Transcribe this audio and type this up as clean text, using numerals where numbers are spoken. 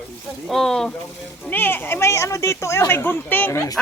Oh. Ni, ay, may ano dito eh, may gunting.